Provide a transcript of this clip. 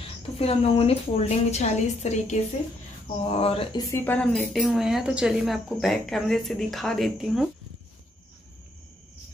तो फिर हम लोगों ने फोल्डिंग बिछा ली इस तरीके से और इसी पर हम लेटे हुए हैं। तो चलिए मैं आपको बैक कैमरे से दिखा देती हूँ।